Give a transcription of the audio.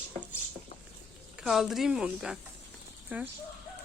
Kaldırayım mı onu ben? He?